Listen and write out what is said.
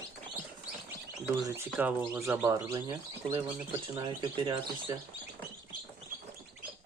Дуже цікавого забарвлення, коли вони починають оперятися.